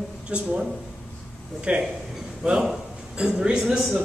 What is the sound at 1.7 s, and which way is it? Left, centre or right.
A man's voice, right.